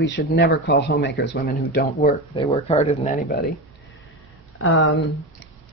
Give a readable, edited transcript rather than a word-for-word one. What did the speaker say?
We should never call homemakers women who don't work. They work harder than anybody.